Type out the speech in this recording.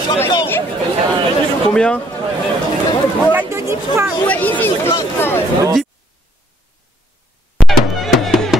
Combien? On gagne de 10 points. Ouais, easy. De 10.